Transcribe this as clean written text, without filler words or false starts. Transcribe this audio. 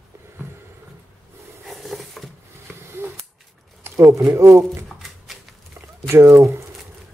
Open it up, gel.